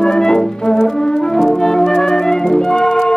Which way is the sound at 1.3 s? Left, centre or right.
Centre.